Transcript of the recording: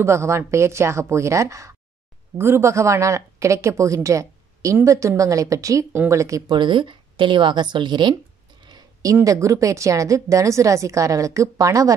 பகவான் பெயர்ச்சியாக போகிறார். குரு பகவானால் கிடைக்கப் போகின்ற இன்ப துன்பங்களை பற்றி உங்களுக்கு இப்பொழுது தெளிவாக சொல்கிறேன். இந்த குரு பெயர்ச்சியானது தனுசு ராசிக்காரர்களுக்கு பண